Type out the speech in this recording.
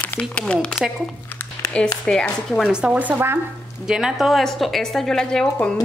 Así como seco. Así que bueno, esta bolsa va llena de todo esto. Esta yo la llevo con